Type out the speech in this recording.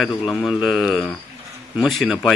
Duk lamala mashina pai.